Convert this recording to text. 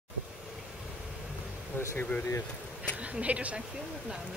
Wat is er gebeurd hier? Nee, er zijn filmopnames.